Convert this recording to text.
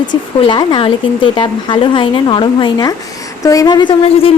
ফোলা, না হলে কিন্তু এটা ভালো হয় না, নরম হয় না। তো এভাবে তোমরা যদি